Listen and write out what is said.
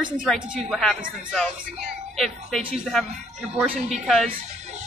Person's right to choose what happens to themselves. If they choose to have an abortion because